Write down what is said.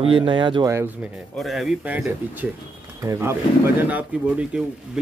ये नया जो आया उसमें है। और हैवी पैड है पीछे, आप वजन आपकी बॉडी के।